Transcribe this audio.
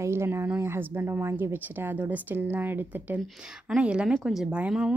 கையில் நானும் என் ஹஸ்பண்டும் வாங்கி வச்சுட்டு அதோட ஸ்டில்லாம் எடுத்துகிட்டு, ஆனால் எல்லாமே கொஞ்சம் பயமாகவும்.